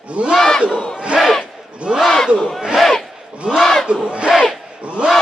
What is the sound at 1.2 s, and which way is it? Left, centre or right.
Speech, centre.